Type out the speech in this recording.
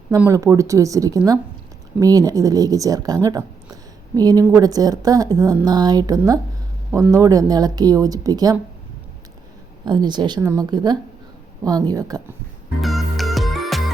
നമ്മൾ പൊടിച്ചു വെച്ചിരിക്കുന്ന മീൻ ഇതിലേക്ക് ചേർക്കാം കേട്ടോ. മീനും കൂടെ ചേർത്ത് ഇത് നന്നായിട്ടൊന്ന് ഒന്നുകൂടി ഒന്ന് ഇളക്കി യോജിപ്പിക്കാം. അതിനുശേഷം നമുക്കിത് വാങ്ങി വെക്കാം.